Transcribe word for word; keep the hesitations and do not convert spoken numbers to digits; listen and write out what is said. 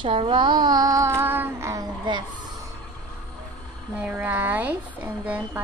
Charan! And this. My rice, and then